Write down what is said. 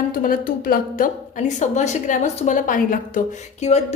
तुम्हाला तूप लागतं आणि 125 ग्रॅमच तुम्हाला पाणी लागतं किंवा.